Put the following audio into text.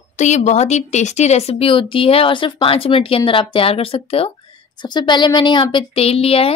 तो ये बहुत ही टेस्टी रेसिपी होती है और सिर्फ 5 मिनट के अंदर आप तैयार कर सकते हो। सबसे पहले मैंने यहाँ पे तेल लिया है।